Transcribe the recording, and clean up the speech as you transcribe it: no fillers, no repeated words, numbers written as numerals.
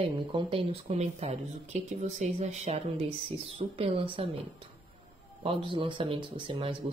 Me contem nos comentários o que que vocês acharam desse super lançamento. Qual dos lançamentos você mais gostou?